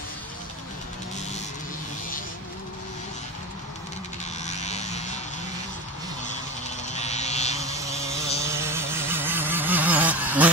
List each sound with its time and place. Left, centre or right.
4.5 s vehicle: centre
6.9 s vehicle: centre
7.6 s insect: centre
8.4 s vehicle: centre